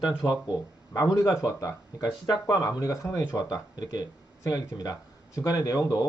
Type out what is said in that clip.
일단 좋았고 마무리가 좋았다. 그러니까 시작과 마무리가 상당히 좋았다. 이렇게 생각이 듭니다. 중간에 내용도